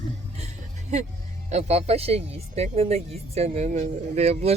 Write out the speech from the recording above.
А папа ще їсть, як не наїсться, не.